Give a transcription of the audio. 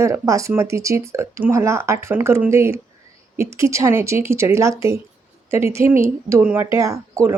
तर बासमतीचीच तुम्हाला आठवण करून देईल, इतकी छान याची खिचडी लागते. तर इथे मी 2 वाट्या कोलम.